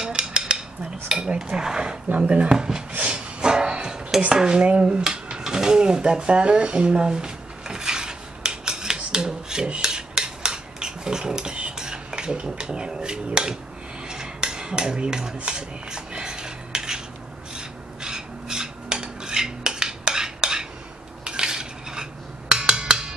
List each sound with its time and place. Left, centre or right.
0.0 s cutlery: centre
1.0 s speech: centre
2.0 s speech: right
2.5 s speech: centre
3.0 s a sound: right
4.3 s speech: right
5.4 s a sound: centre
9.7 s dishes: right
11.8 s speech: centre
14.0 s cutlery: centre
17.6 s filing: centre
21.2 s cutlery: right
22.5 s a sound: right